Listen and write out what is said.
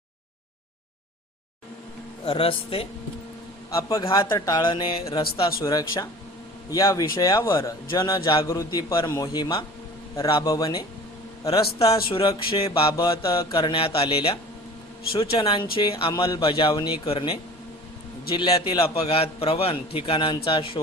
रस्ते अपघात टाळणे, रस्ता सुरक्षा या विषयावर जनजागृतीपर मोहिमा राबवणे, रस्ता सुरक्षेबाबत करण्यात आलेल्या सूचनांची अंमलबजावणी करणे, जिल्ह्यातील अपघात प्रवण ठिकाणांचा शोध.